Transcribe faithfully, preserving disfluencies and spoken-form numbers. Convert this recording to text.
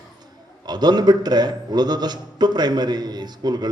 ಅದೊಂದು ಬಿಟ್ಟರೆ ಉಳಿದದಷ್ಟು ಪ್ರೈಮರಿ ಸ್ಕೂಲ್ಗಳು.